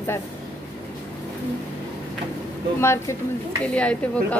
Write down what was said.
Market में जिसके लिए आए थे वो।